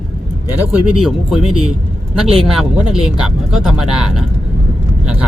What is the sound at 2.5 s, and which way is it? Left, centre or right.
Speech, centre.